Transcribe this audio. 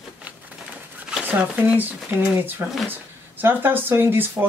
So I finished pinning it round. So after sewing these four